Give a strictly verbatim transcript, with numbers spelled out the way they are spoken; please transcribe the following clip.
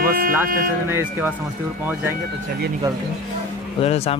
बस last station है, इसके बाद समस्तीपुर पहुंच जाएंगे। तो चलिए निकलते हैं। उधर से सामने।